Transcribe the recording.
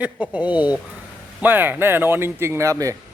โอ้โห แม่แน่นอนจริง ๆ นะครับนี่